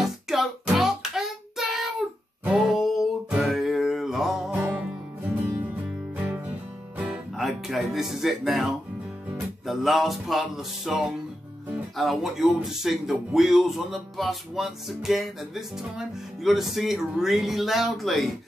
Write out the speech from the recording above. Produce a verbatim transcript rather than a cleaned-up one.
Go up and down all day long. Okay, this is it now. The last part of the song. And I want you all to sing The Wheels on the Bus once again. And this time, you're going to sing it really loudly.